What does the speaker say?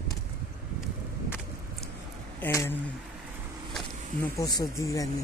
Non posso dire.